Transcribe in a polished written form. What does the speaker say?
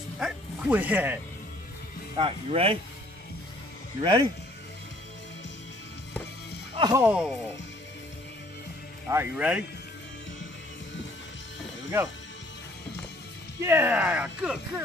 Hey, quit. All right, you ready? You ready? Oh! All right, you ready? Here we go. Yeah, good girl.